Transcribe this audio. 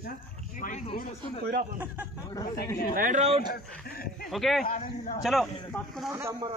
Raider out. Okay చలో.